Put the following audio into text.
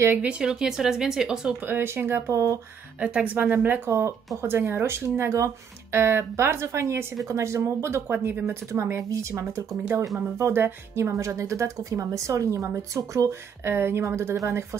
Jak wiecie lub nie, coraz więcej osób sięga po tak zwane mleko pochodzenia roślinnego. Bardzo fajnie jest je wykonać w domu, bo dokładnie wiemy, co tu mamy. Jak widzicie, mamy tylko migdały, mamy wodę, nie mamy żadnych dodatków, nie mamy soli, nie mamy cukru, nie mamy dodawanych